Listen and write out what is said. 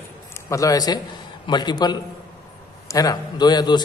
मतलब ऐसे मल्टीपल है ना, दो या दो से।